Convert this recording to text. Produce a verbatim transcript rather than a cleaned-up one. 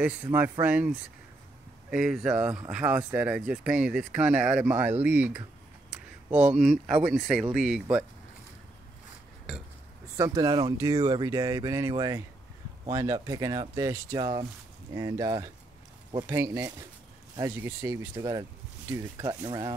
This, my friends, is uh, a house that I just painted. It's kinda out of my league. Well, I wouldn't say league, but something I don't do every day. But anyway, wind up picking up this job, and uh, we're painting it. As you can see, we still gotta do the cutting around.